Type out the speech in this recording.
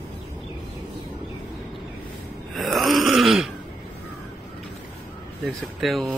देख सकते हो।